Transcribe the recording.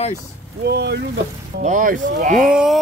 Nice. 와, 일로 온다. Nice. 와.